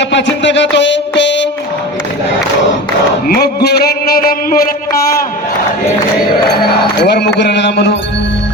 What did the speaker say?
చింతగా ముగ్గురన్నదమ్ముల. ఎవరు ముగ్గురన్నదమ్ములు?